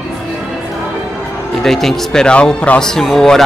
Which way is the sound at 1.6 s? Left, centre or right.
Centre.